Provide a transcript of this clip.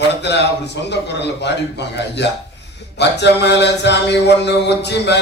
படத்துல அவர் சொந்த குரல்ல பாடியிருப்பாங்க ஐயா. பச்சை மலை சாமி ஒண்ணு உச்சி.